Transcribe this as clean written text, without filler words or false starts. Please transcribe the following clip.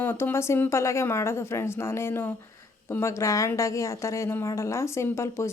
ತುಂಬ ಸಿಂಪಲಾಗೆ ಮಾಡೋದು ಫ್ರೆಂಡ್ಸ್. ನಾನೇನು ತುಂಬ ಗ್ರ್ಯಾಂಡಾಗಿ ಆ ಥರ ಏನು ಮಾಡಲ್ಲ, ಸಿಂಪಲ್ ಪೂಜೆ.